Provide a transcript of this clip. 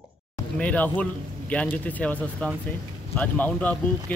मैं राहुल ज्ञान ज्योति सेवा संस्थान से आज माउंट आबू के।